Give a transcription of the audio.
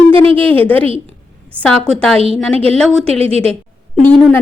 ನಿಂದನೆಗೆ ಹೆದರಿ, ಸಾಕು ತಾಯಿ, ನನಗೆಲ್ಲವೂ ತಿಳಿದಿದೆ. ನೀನು.